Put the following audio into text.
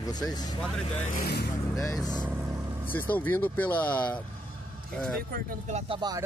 Vocês? 4:10. 4:10. Vocês estão vindo pela... A gente veio cortando pela Tabarão.